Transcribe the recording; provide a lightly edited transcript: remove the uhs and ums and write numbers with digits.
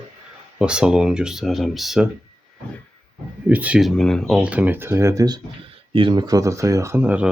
Bax, salonu göstərirəm sizə. 3.20-nin 6 metrəyədir. 20 kvadrata yaxın ərazi.